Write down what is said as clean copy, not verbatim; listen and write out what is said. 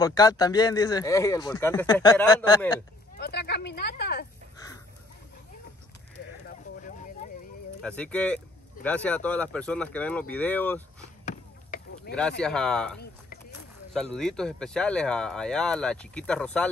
Volcán también, dice. Ey, el volcán te está esperando, Mel. Otra caminata. Así que gracias a todas las personas que ven los videos. Gracias a saluditos especiales allá a la chiquita Rosales.